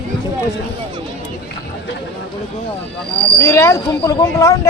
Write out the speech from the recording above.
మీరే గుంపులు గుంపులా ఉండే.